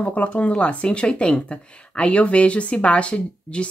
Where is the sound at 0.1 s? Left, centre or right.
Left.